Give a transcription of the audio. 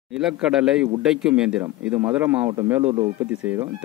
நிலக்கடலை உடைக்கும் இயந்திரம். இது மதுரை மாவட்டம் மேலூரில் உற்பத்தி செய்கிறோம்.